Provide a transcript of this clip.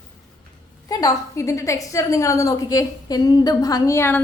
കണ്ടോ, ഇതിന്റെ ടെക്സ്ചർ നിങ്ങളൊന്ന് നോക്കിക്കേ, എന്ത് ഭംഗിയാണെന്ന്.